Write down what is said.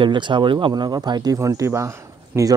বিলাক চাব পাৰিব। আপোনালোকৰ ভাইটি ভণ্টি বা নিজৰ।